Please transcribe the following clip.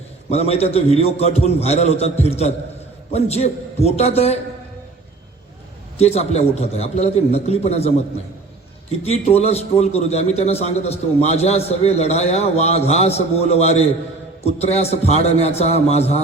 मला माहिती आहे, तो व्हिडिओ कट होऊन व्हायरल होतात, फिरतात, पण जे पोटात आहे तेच आपल्या ओठात आहे. आपल्याला ते नकलीपणा जमत नाही. किती ट्रोलर्स ट्रोल करू दे, आम्ही त्यांना सांगत असतो, माझ्या सवे लढाया वाघास बोलवारे, कुत्र्यास फाडण्याचा माझा.